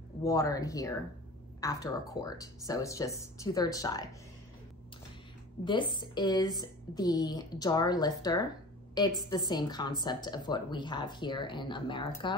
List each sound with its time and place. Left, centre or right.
0.2 s speech: centre
5.7 s speech: centre